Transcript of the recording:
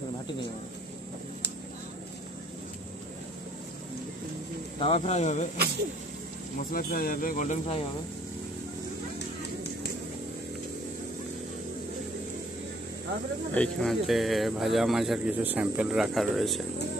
তাওয়া ফ্রাই হবে, মশলা ফ্রাই হবে, গোল্ডেন ফ্রাই হবে। এইখানেতে ভাজা মাছের কিছু স্যাম্পল রাখা রয়েছে।